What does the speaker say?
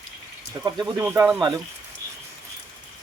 ഇത് കുറച്ച് ബുദ്ധിമുട്ടാണ്, എന്നാലും.